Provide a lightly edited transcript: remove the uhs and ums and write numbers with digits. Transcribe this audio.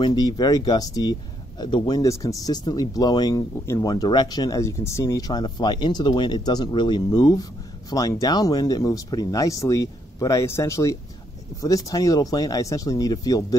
Windy, very gusty. The wind is consistently blowing in one direction. As you can see me trying to fly into the wind, it doesn't really move. Flying downwind, it moves pretty nicely, but I essentially, for this tiny little plane, I essentially need to feel this.